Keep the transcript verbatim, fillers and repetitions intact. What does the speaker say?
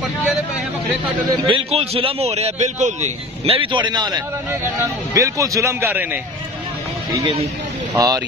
बिल्कुल जुल्म हो रहा है, बिल्कुल जी, मैं भी ਤੁਹਾਡੇ ਨਾਲ ਹੈ, बिल्कुल जुल्म कर रहे हैं। ठीक है जी और।